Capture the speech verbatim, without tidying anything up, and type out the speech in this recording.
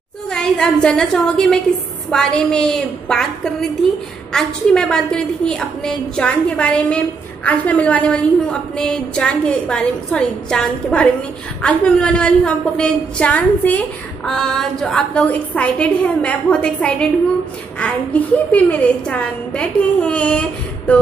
तो गाइज, आप जानना चाहोगे मैं किस बारे में बात कर रही थी? एक्चुअली मैं बात कर रही थी अपने जान के बारे में। आज मैं मिलवाने वाली हूँ अपने जान के बारे में, सॉरी जान के बारे में नहीं, आज मैं मिलवाने वाली हूँ आपको अपने जान से, आ, जो आप लोग एक्साइटेड हैं, मैं बहुत एक्साइटेड हूँ। एंड यहीं पे मेरे जान बैठे हैं। तो।